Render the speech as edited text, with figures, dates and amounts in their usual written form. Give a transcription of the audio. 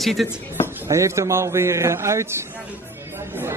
Ziet het, hij heeft hem alweer uit.